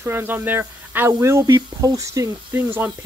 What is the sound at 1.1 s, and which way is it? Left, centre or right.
Speech, right.